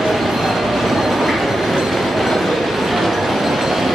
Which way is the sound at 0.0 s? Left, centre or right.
Centre.